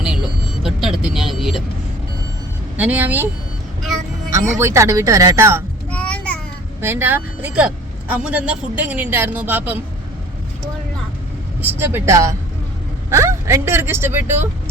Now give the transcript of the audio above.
ഉള്ളൂ, തൊട്ടടുത്ത് തന്നെയാണ് വീട്. നനുയാമി, അമ്മ പോയി തടവിട്ട് വരാട്ടോ. വേണ്ട നിക്ക. അമ്മ തന്ന ഫുഡ് എങ്ങനെയുണ്ടായിരുന്നു പാപ്പം? ഇഷ്ടപ്പെട്ടാ? ആ, രണ്ടുപേർക്ക് ഇഷ്ടപ്പെട്ടു.